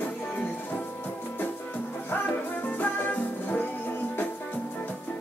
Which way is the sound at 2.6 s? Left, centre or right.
Left.